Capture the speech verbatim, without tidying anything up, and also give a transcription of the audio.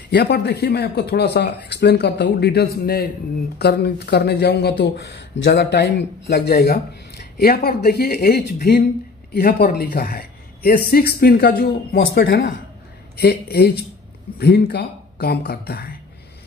यहाँ पर देखिए, मैं आपको थोड़ा सा एक्सप्लेन करता हूँ, डिटेल्स में करने करने जाऊंगा तो ज़्यादा टाइम लग जाएगा। यहाँ पर देखिए एच भिन यहाँ पर लिखा है। ये सिक्स पिन का जो मॉसफेट है ना, ये एच भिन का काम करता है।